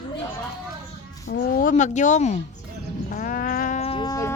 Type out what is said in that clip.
โอ้ยหมักยม ป้า